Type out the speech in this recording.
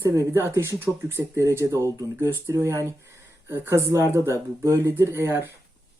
Sebebi de ateşin çok yüksek derecede olduğunu gösteriyor. Yani kazılarda da bu böyledir. Eğer